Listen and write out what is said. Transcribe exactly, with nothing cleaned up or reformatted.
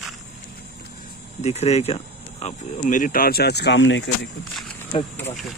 दिख रहे हैं क्या आप? मेरी टॉर्च आज काम नहीं कर रही कुछ।